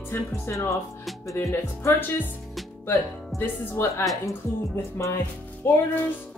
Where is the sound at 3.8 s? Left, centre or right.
Left.